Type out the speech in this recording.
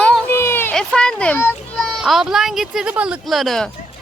Efendim. Ablan getirdi balıkları.